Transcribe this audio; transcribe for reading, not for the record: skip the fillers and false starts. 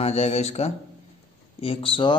आ जाएगा इसका 100।